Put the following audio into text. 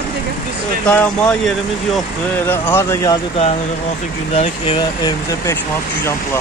Dayanmağa yerimiz yoxdur. Elə harda gəldi dayanırıq. Onsuz gündəlik evimizə 5 manat gücən pul.